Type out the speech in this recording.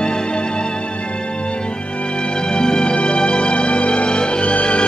(no speech)